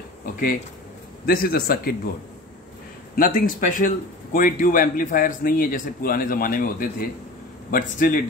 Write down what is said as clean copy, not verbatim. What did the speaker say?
Okay, this is a circuit board, nothing special, कोई tube amplifiers नहीं है जैसे पुराने ज़माने में होते थे, but still it